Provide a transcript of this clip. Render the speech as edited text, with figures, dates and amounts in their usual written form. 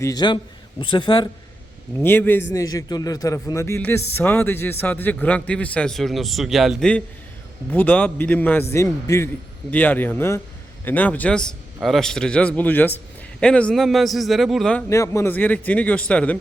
Diyeceğim. Bu sefer niye benzin enjektörleri tarafına değil de sadece sadece crank devir sensörüne su geldi? Bu da bilinmezliğin bir diğer yanı. Ne yapacağız? Araştıracağız, bulacağız. En azından ben sizlere burada ne yapmanız gerektiğini gösterdim.